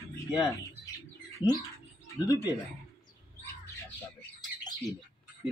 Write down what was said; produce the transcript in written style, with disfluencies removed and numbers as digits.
क्या? दूध पिएगा? अच्छा, पी ले।